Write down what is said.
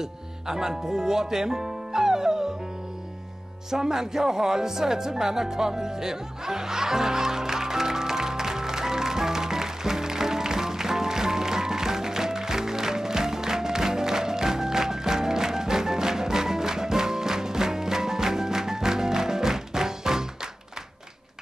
At man bruger dem, så man kan holde sig, til man er kommet hjem.